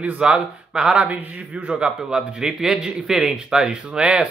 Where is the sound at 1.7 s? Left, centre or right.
Right.